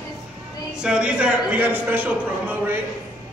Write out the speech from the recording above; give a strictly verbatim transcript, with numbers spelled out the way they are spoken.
So these are, we got a special promo rate.